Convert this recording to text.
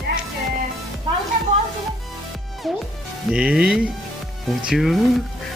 এই উঁচু।